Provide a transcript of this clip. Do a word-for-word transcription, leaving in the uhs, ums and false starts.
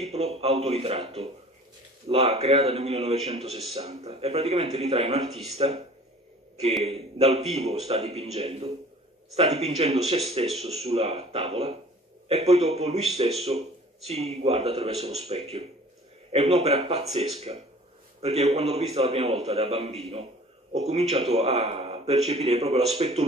Triplo autoritratto, l'ha creata nel millenovecentosessanta e praticamente ritrae un artista che dal vivo sta dipingendo, sta dipingendo se stesso sulla tavola e poi dopo lui stesso si guarda attraverso lo specchio. È un'opera pazzesca, perché quando l'ho vista la prima volta da bambino ho cominciato a percepire proprio l'aspetto